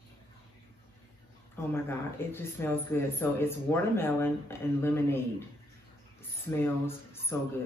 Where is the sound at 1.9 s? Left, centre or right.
Centre.